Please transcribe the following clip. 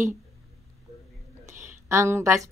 Ang Vice